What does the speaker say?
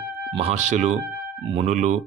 మహర్షులు, మునులు.